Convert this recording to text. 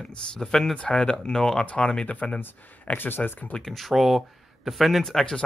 Defendants had no autonomy. Defendants exercised complete control. Defendants exercised